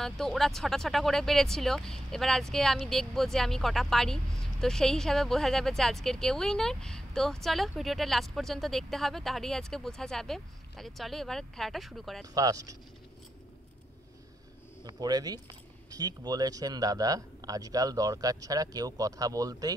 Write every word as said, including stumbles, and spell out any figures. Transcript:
তো ওরা ছটা ছটা করে পেরেছিল। এবার আজকে আমি দেখব যে আমি কটা পারি, তো সেই হিসাবে বোঝা যাবে যে আজকের কে উইনার। তো চলো ভিডিওটা লাস্ট পর্যন্ত দেখতে হবে, তাহলেই আজকে বোঝা যাবে। তাহলে চলো এবার খেলাটা শুরু করা। ফার্স্ট পড়ে দিই। ঠিক বলেছেন দাদা, আজকাল দরকার ছাড়া কেউ কথা বলতেই।